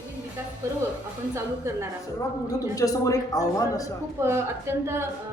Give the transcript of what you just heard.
नवीन विकास पर्व आपण चालू करणार आहोत. सर्वात मोठं तुमच्यासमोर एक आव्हान असं खूप अत्यंत.